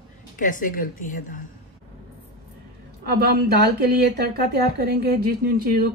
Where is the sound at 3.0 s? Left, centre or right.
Right.